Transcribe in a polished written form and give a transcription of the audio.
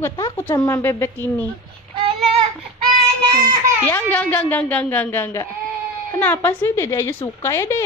Gak takut sama bebek ini. Ya enggak. Kenapa sih Dede aja suka ya, Dede?